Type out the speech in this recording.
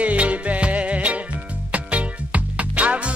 Baby. I've